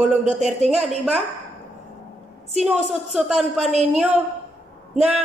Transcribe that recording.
Pangulong Duterte nga, di ba? Sinusutsutan pa ninyo na.